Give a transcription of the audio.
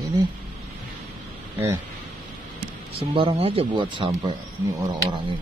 Ini sembarang aja buat sampah ini orang-orang ini.